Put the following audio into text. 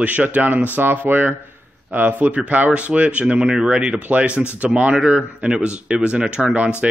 Shut down in the software, flip your power switch, and then when you're ready to play, since it's a monitor and it was in a turned on state,